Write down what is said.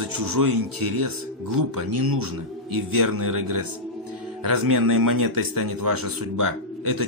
Чужой интерес глупо, не нужно и верный регресс. Разменной монетой станет ваша судьба. Это